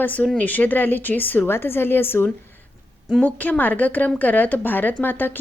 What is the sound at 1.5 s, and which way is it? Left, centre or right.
Speech, left.